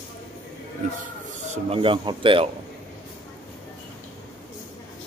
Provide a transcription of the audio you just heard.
Simanggang Hotel.